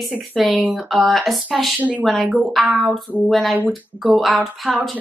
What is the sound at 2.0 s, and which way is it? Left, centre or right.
Speech, centre.